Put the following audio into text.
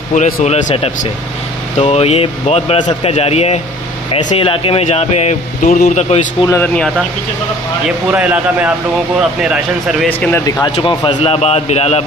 पूरे solar setup से। तो ये बहुत बड़ा सदका जारी है ऐसे इलाके में जहाँ पे दूर दूर तक कोई स्कूल नज़र नहीं आता। ये पूरा इलाका मैं आप लोगों को अपने राशन सर्वेस के अंदर दिखा चुका हूँ। फजलाबाद, बिलालाबाद।